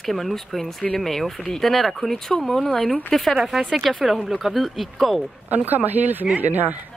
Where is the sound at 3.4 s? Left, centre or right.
Centre.